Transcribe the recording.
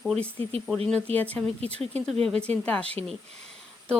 পরিস্থিতি পরিণতি আছে, আমি কিছুই কিন্তু ভেবেচিন্তে আসিনি। তো।